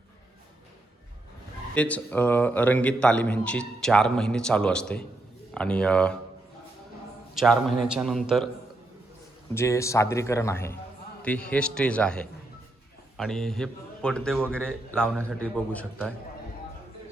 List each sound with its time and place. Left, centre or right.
1.7 s a man's voice: centre
7.3 s a man's voice: centre
9.6 s a man's voice: centre